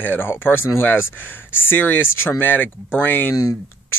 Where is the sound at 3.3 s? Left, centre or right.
Left.